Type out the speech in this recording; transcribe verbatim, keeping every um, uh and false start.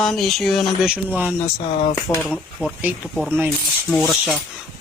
Issue ng version one, nasa four, four eight to four nine. Mas mura siya.